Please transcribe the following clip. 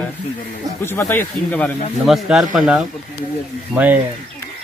कुछ बताइए फिल्म के बारे में। नमस्कार, प्रणाम। मैं।